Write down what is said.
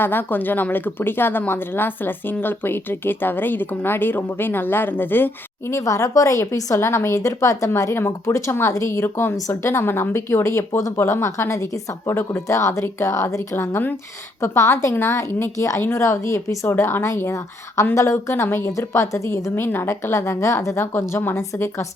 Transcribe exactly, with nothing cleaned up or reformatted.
அதான் கொஞ்சம் நம்மளுக்கு பிடிக்காத மாதிரிலாம் சில சீன்கள் போயிட்டுருக்கே தவிர இதுக்கு முன்னாடி ரொம்பவே நல்லா இருந்தது. இனி வரப்போகிற எபிசோட்லாம் நம்ம எதிர்பார்த்த மாதிரி நமக்கு பிடிச்ச மாதிரி இருக்கும் அப்படின்னு சொல்லிட்டு நம்ம நம்பிக்கையோடு எப்போதும் போல் மகாநதிக்கு சப்போர்ட்டு கொடுத்து ஆதரிக்க ஆதரிக்கலாங்க. இப்போ பார்த்தீங்கன்னா இன்றைக்கி ஐநூறாவது எபிசோடு. ஆனால் அந்தளவுக்கு நம்ம எதிர்பார்த்தது எதுவுமே நடக்கலை தாங்க. அதுதான் கொஞ்சம் மனசுக்கு கஷ்டம்.